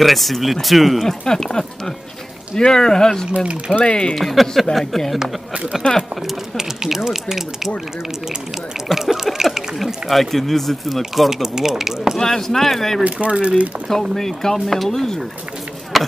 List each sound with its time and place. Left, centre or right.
0.0 s speech: centre
1.2 s speech: centre
3.3 s speech: right
3.8 s speech: left
4.1 s speech: centre
6.5 s speech: centre
8.8 s speech: centre
10.0 s speech: centre
12.2 s speech: centre
13.0 s speech: right
14.1 s speech: centre
15.9 s chop: centre